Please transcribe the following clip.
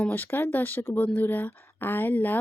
নমস্কার দর্শক বন্ধুরা, I love.